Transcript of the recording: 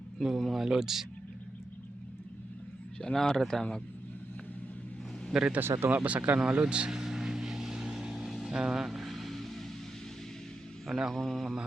No, mga lods. So ana ra ta mag dirita sa tunga basakan, mga lods. Ana akong.